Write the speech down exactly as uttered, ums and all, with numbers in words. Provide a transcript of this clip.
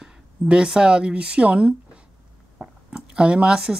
de esa división. Además,